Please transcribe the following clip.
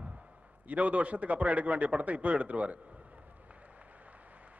20 வருஷத்துக்கு அப்புறம் எடுக்க வேண்டிய படத்தை இப்போ எடுத்துருவாரு.